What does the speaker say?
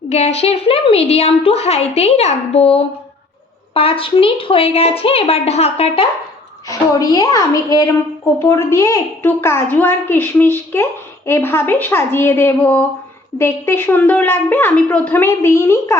গ্যাসের flame medium to হাইতেই রাখবো। 5 minute হয়ে গেছে। এবার ঢাকাটা সরিয়ে আমি এর ওপর দিয়ে একটু কাজু আর কিশমিশকে এভাবে সাজিয়ে দেব। দেখতে সুন্দর লাগবে। আমি প্রথমে দিইনি।